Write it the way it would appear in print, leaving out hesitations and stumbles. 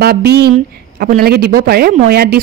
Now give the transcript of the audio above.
বা বিন আপোনালোকে দিব পাৰে। মই ইয়াত দিছোঁ।